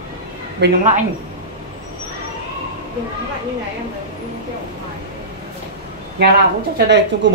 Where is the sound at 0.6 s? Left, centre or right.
Right.